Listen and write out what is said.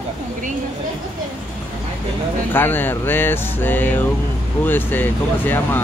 Carne de res, ¿cómo se llama?